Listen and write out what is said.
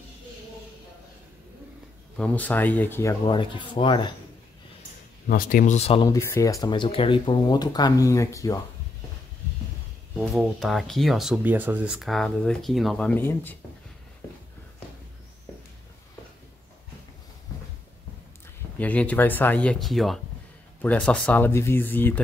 Vamos sair aqui agora, aqui fora. Nós temos o salão de festa, mas eu quero ir por um outro caminho aqui, ó. Vou voltar aqui, ó, subir essas escadas aqui novamente. E a gente vai sair aqui, ó, por essa sala de visita.